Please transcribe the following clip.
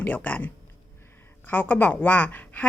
เดียวกัน เขาก็บอกว่าให้